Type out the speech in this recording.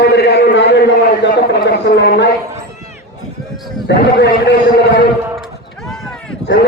చౌదరి గారు నాదెండ్ల వారి జత ప్రదర్శనలో ఉన్నాయి. పెండపు వెంకటేశ్వర గారు.